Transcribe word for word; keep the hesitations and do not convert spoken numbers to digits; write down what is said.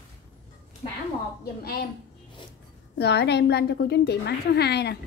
Mã một giùm em. Rồi ở đây em lên cho cô chú anh chị mã số hai nè.